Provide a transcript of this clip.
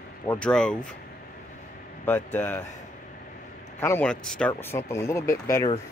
Or drove. But I kind of want to start with something a little bit better.